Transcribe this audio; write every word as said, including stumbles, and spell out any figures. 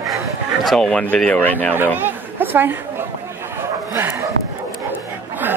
It's all one video right now, though. That's fine.